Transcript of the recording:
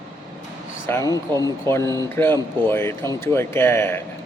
สังคมคนเริ่มป่วยต้องช่วยแก้